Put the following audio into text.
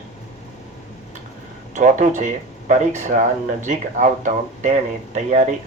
ચોથું છે, પરીક્ષા નજીક આવતા તેણે તૈયારી.